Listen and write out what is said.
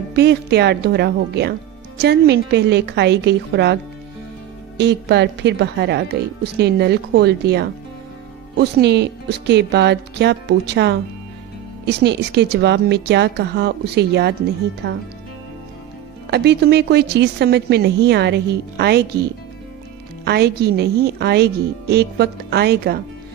बेइख्तियार दोहरा हो गया। चंद मिनट पहले खाई गई खुराक एक बार फिर बाहर आ गई। उसने नल खोल दिया। उसने उसके बाद क्या पूछा, इसने इसके जवाब में क्या कहा, उसे याद नहीं था। अभी तुम्हें कोई चीज़ समझ में नहीं आ रही। आएगी, आएगी नहीं आएगी, एक वक्त आएगा।